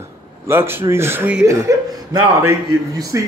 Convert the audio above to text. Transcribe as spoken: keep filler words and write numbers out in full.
Luxury suite? No, they. If you see.